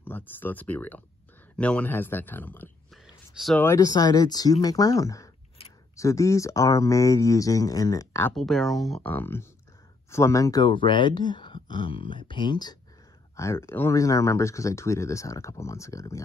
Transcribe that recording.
Let's be real. No one has that kind of money. So I decided to make my own. So these are made using an Apple Barrel Flamenco Red paint. The only reason I remember is because I tweeted this out a couple months ago, to be